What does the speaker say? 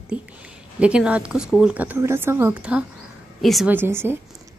लेकिन रात को स्कूल का थोड़ा सा वर्क था, इस वजह से।